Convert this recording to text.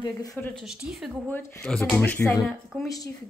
Wir gefütterte Stiefel geholt. Also Gummistiefel. Seine Gummistiefel.